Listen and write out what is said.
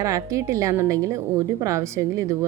തയ്യാറാക്കിയിട്ടില്ല എന്നുണ്ടെങ്കിൽ ഒരു പ്രാവശ്യമെങ്കിലും ഇതുപോലെ.